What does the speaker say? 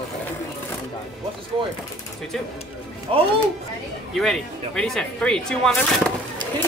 What's the score? 2-2. Oh! You ready? Yep. Ready, set. 3, 2, 1, let rip.